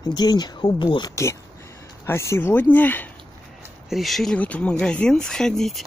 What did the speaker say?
День уборки. А сегодня решили вот в магазин сходить.